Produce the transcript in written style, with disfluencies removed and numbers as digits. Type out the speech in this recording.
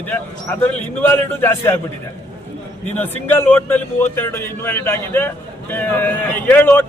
ಅದರಲ್ಲಿ ಇನ್ವ್ಯಾಲಿಡು ಜಾಸ್ತಿ ಆಗ್ಬಿಟ್ಟಿದೆ. ನೀನು ಸಿಂಗಲ್ ಓಟ್ನಲ್ಲಿ 32 ಇನ್ವ್ಯಾಲಿಡ್ ಆಗಿದೆ, 7 ಓಟ್.